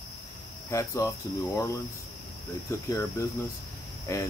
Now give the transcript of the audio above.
Hats off to New Orleans. They took care of business. And